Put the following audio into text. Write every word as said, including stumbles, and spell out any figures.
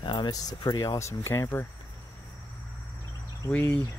Um, this is a pretty awesome camper. We